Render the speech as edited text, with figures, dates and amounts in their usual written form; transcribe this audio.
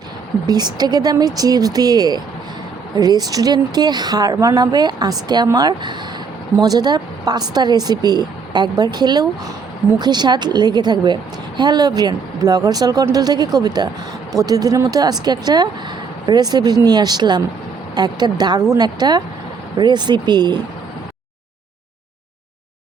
20 টাকা দামের চিপস দিয়ে রেস্টুরেন্টকে হার মানাবে আজকে আমার মজাদার পাস্তা রেসিপি। একবার খেলেও মুখে স্বাদ লেগে থাকবে। Hello everyone, blogger all control থেকে কবিতা। প্রতিদিনের মতো আজকে একটা রেসিপি নিয়ে আসলাম, একটা দারুণ একটা রেসিপি।